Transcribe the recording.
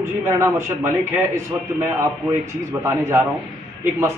जी, मेरा नाम अरशद मलिक है। इस वक्त मैं आपको एक चीज़ बताने जा रहा हूँ। एक मसला।